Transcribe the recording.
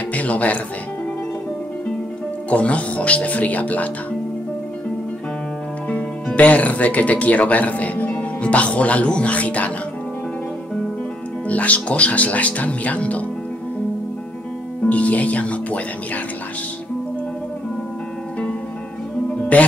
Pelo verde, con ojos de fría plata. Verde que te quiero verde, bajo la luna gitana. Las cosas la están mirando y ella no puede mirarlas.